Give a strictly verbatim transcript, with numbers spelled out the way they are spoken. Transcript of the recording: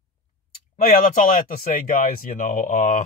But yeah, that's all I have to say, guys. You know, uh...